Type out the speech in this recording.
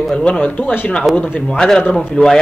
L1 و L2، اشيلهم اعوضهم في المعادلة، اضربهم في ال Y.